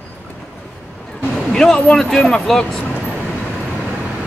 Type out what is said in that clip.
You know what I want to do in my vlogs?